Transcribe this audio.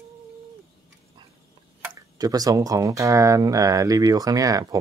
จุดประสงค์ของการรีวิวครั้งนี้ผม